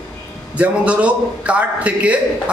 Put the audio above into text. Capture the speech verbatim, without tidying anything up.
যেমন ধরো কার্ড থেকে।